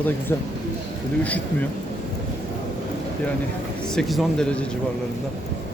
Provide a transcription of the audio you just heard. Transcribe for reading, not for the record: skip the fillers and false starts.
Da güzel. Böyle üşütmüyor. Yani 8-10 derece civarlarında.